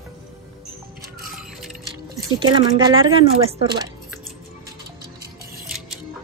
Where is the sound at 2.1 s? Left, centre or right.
Centre.